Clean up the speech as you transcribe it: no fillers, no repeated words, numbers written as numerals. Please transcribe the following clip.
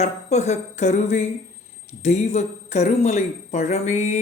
கற்பகக் கருவே தெய்வக் கருமலை பழமே.